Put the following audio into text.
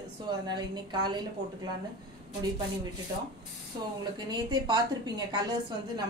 So அதனால் இன்னைக்கு காலையில் போட்டுக்கலான்னு முடிவு பண்ணி விட்டுட்டோம். ஸோ உங்களுக்கு நேற்றே பார்த்துருப்பீங்க கலர்ஸ் வந்து. நம்ம.